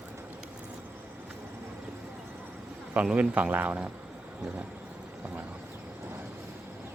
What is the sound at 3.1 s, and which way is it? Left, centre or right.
Speech, right.